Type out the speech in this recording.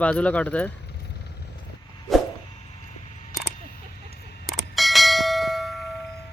बाजूला काढतोय.